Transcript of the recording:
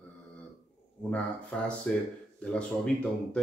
una fase della sua vita un